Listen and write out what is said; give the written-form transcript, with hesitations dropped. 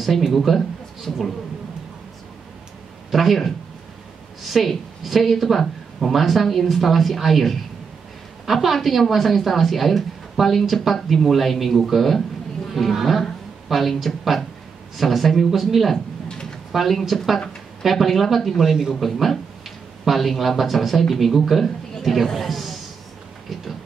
Minggu ke-10. Terakhir, C. C itu apa? Memasang instalasi air. Apa artinya memasang instalasi air? Paling cepat dimulai minggu ke-5, paling cepat selesai minggu ke-9. Paling lambat dimulai minggu ke-5, paling lambat selesai di minggu ke-13. Gitu.